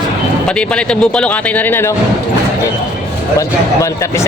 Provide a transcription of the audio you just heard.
Pati pala itong bupalo, katay na rin ano. 137.